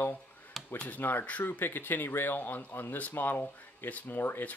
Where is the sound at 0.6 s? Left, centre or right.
Centre.